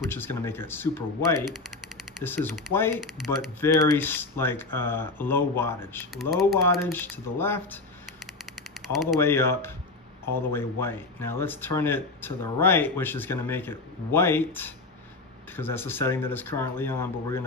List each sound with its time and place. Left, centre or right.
0.1 s speech: centre
9.2 s speech: centre